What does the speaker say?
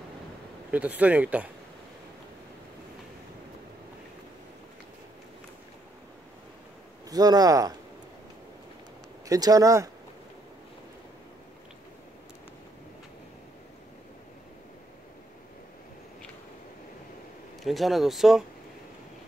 여기 있다, 두산이 여기 있다. 두산아, 괜찮아? 괜찮아졌어?